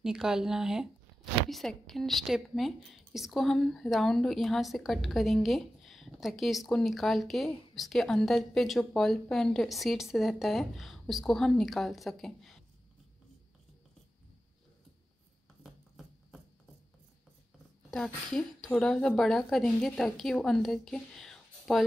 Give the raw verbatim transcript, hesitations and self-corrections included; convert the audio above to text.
निकालना है। अभी सेकंड स्टेप में इसको हम राउंड यहाँ से कट करेंगे ताकि इसको निकाल के उसके अंदर पे जो pulp and seeds रहता है उसको हम निकाल सकें। ताकि थोड़ा सा बड़ा करेंगे ताकि वो अंदर के पल्प।